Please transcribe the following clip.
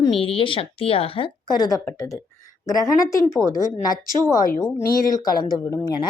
மீறிய சக்தியாக கருதப்பட்டது. கிரகணத்தின் போது நச்சுவாயு நீரில் கலந்துவிடும் என.